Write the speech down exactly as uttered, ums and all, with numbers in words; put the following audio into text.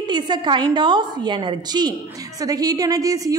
Is a kind of energy. So the heat energy is